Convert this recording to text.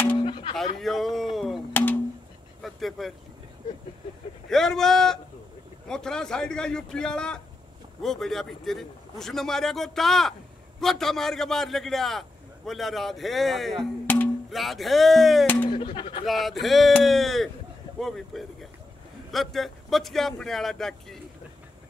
हरिओम, लत्ते पहर लिए। फिर वो मथुरा साइड का यूपी वाला, वो बड़्या भीतर, उसने मारा गोता, गोता मार के बाहर लिकड़्या, बोला, राधे, राधे, राधे। वो भी पहर गया लत्ते, बच गया अपने आला डाकी।